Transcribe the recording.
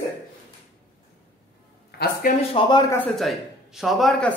আজকে আমি সবার কাছে চাই, সবার কাছে।